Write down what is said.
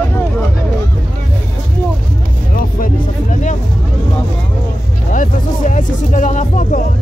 Alors Fred, ça fout la merde. Ouais, de toute façon, c'est ceux de la dernière fois encore.